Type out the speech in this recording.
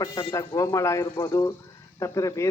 ಪಟ್ಟಂಥ ಗೋಮಾಳ ಇರ್ಬೋದು, ತಪ್ಪಿದ್ರೆ ಬೇರೆ.